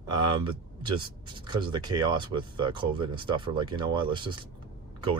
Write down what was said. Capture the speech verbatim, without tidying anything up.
Um, but just because of the chaos with uh, COVID and stuff, we're like, you know what, let's just go.